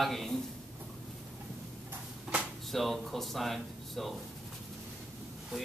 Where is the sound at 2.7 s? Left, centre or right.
Centre.